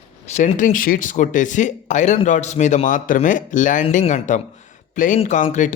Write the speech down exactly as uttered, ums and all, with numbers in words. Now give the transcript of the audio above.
Centring sheets కొట్టేసి iron rods మీద మాత్రమే ల్యాండింగ్ అంటాం. Plain concrete.